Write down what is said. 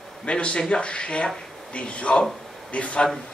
Mais le Seigneur cherche des hommes, des femmes.